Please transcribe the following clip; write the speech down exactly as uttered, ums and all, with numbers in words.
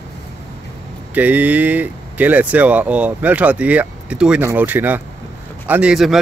Ke ke le sewa o mel tha ti ti tu hi nang lo thina ani chu.